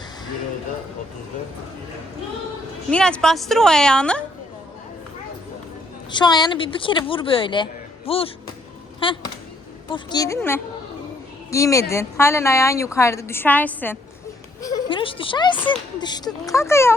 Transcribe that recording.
Miraç, bastır o ayağını. Şu ayağını bir kere vur böyle. Vur. Heh. Vur. Giydin mi? Giymedin. Halen ayağın yukarıda, düşersin. Miraç, düşersin. Düştü. Kalk ayağa.